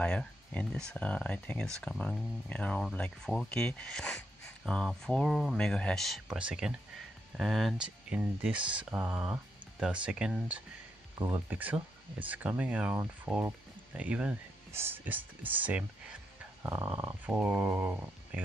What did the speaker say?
Higher. In this, I think it's coming around like 4K, 4 megahash per second. And in this, the second Google Pixel, it's coming around 4, even it's same, 4.